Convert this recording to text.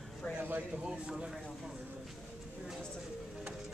And like the whole selective. We were just.